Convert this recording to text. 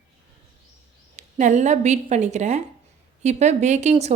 நல்லா பீட் பண்ணிக்கிறேன். இப்போ பேக்கிங்.